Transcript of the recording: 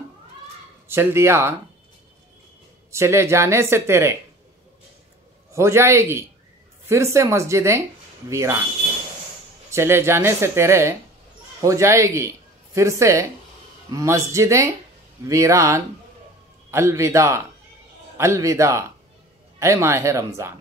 चल दिया, चले जाने से तेरे हो जाएगी फिर से मस्जिदें वीरान। चले जाने से तेरे हो जाएगी फिर से मस्जिदें वीरान। अलविदा अलविदा ऐ माह रमज़ान।